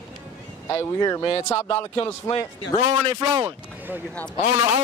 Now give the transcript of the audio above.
Hey, we here, man. Top Dollar Kennels Flint, growing and flowing. On